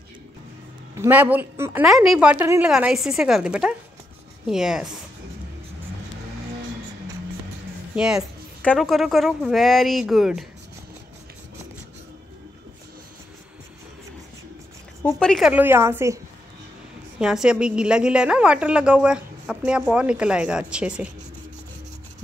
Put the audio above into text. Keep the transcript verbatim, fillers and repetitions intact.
मैं बोल नहीं नहीं वाटर नहीं लगाना, इसी से कर दे बेटा। यस यस, करो करो करो, वेरी गुड। ऊपर ही कर लो यहाँ से, यहाँ से अभी गीला गीला है ना, वाटर लगा हुआ है, अपने आप और निकल आएगा अच्छे से।